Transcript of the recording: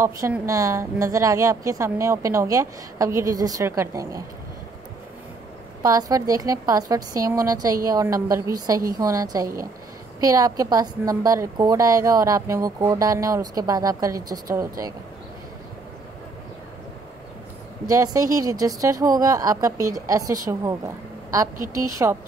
Option नज़र आ गया आपके सामने, ओपन हो गया। अब ये रजिस्टर कर देंगे। पासवर्ड देख लें, पासवर्ड सेम होना चाहिए और नंबर भी सही होना चाहिए। फिर आपके पास नंबर कोड आएगा और आपने वो कोड डालना है और उसके बाद आपका रजिस्टर हो जाएगा। जैसे ही रजिस्टर होगा आपका पेज ऐसे शो होगा, आपकी टी शॉप।